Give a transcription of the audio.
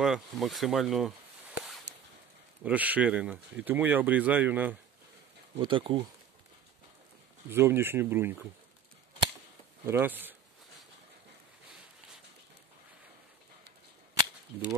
Максимально розширена. І тому я обрізаю на отаку зовнішню бруньку. Раз, два.